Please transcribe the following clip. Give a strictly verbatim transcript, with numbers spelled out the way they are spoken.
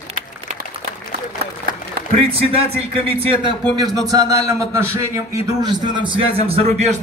Председатель Комитета по межнациональным отношениям и дружественным связям с зарубежными.